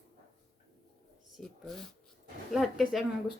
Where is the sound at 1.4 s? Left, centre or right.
Centre.